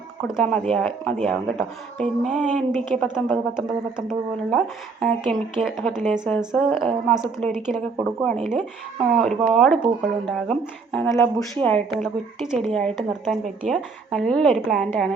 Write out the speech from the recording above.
കൊടുത്താൽ മതിയാവും കേട്ടോ. പിന്നെ NPK 19 19 19 പോലുള്ള കെമിക്കൽ ഫെർട്ടിലൈസേഴ്സ് മാസത്തിലൊരിക്കലൊക്കെ കൊടുക്കുകയാണെങ്കിൽ ഒരുപാട് പൂക്കളുണ്ടാകും. നല്ല ബുഷിയായിട്ട് നല്ല കുറ്റി ചെടിയായിട്ട് നിർത്താൻ പറ്റിയ നല്ലൊരു പ്ലാന്റാണ്.